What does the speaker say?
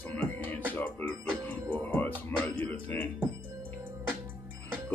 My hands up.